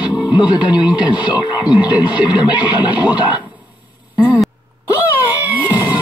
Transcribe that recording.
Nowe Danio Intenso. Intensywna metoda na głoda.